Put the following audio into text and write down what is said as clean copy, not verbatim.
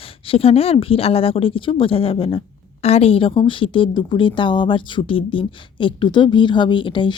সেখানে আর ভিড় আলাদা করে কিছু বোঝা যাবে না। আর এই রকম শীতের দুপুরে, তাও আবার ছুটির দিন, একটু তো ভিড় হবেই, এটাই।